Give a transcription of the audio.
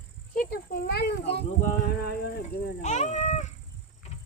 Situ nanu.